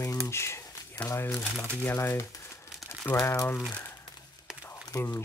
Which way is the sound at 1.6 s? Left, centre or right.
Left.